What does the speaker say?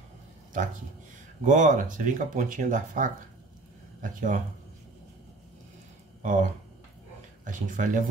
Tá aqui. Agora, você vem com a pontinha da faca. Aqui, ó. Ó. A gente vai